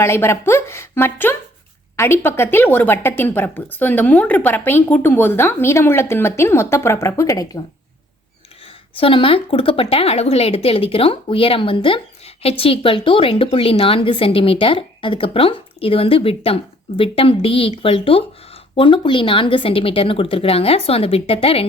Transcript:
வளைபரப்பு மற்றும் அடிப்பக்கத்தில் ஒரு வட்டத்தின் பரப்பு. ஸோ இந்த மூன்று பரப்பையும் கூட்டும்போது தான் மீதமுள்ள திண்மத்தின் மொத்த புறப்பரப்பு கிடைக்கும். ஸோ நம்ம கொடுக்கப்பட்ட அளவுகளை எடுத்து எழுதிக்கிறோம். உயரம் வந்து h equal to 2.4 centimetre. அதுக்கப்புறம் இது வந்து விட்டம் d equal to 1.4 சென்டிமீட்டர்னு கொடுத்துருக்குறாங்க. ஸோ அந்த விட்டத்தை